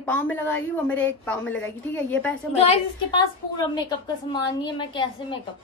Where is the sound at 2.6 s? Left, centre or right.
Left.